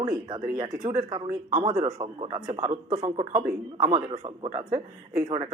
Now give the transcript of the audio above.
তাদের এই অ্যাটিটিউডের কারণেই আমাদেরও সংকট আছে। ভারত তো সংকট হবেই, আমাদেরও সংকট আছে। এই ধরনের একটা।